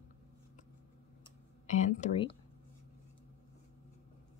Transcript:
and 3.